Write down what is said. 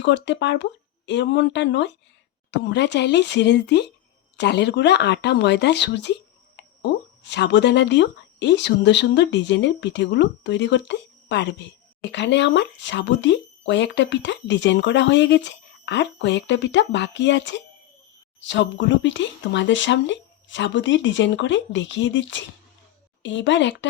করতে পারবো এমনটা নয়। তোমরা চাইলে সিরিঞ্জ দিয়ে চালের গুঁড়া, আটা, ময়দা, সুজি ও সাবুদানা দিয়েও এই সুন্দর সুন্দর ডিজাইনের পিঠেগুলো তৈরি করতে পারবে। এখানে আমার সাবু দিয়ে কয়েকটা পিঠা ডিজাইন করা হয়ে গেছে, আর কয়েকটা পিঠা বাকি আছে। সবগুলো পিঠে তোমাদের সামনে সাবু দিয়ে ডিজাইন করে দেখিয়ে দিচ্ছি। এইবার একটা।